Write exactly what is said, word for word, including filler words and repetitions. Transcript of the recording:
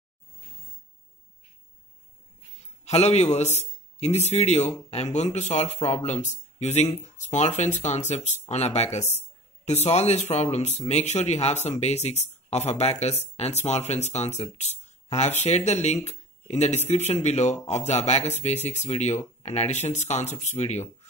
Hello viewers, in this video I am going to solve problems using small friends concepts on abacus. To solve these problems, make sure you have some basics of abacus and small friends concepts. I have shared the link in the description below of the abacus basics video and additions concepts video.